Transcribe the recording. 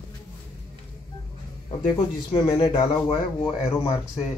अब देखो जिसमें मैंने डाला हुआ है वो एरो मार्क से।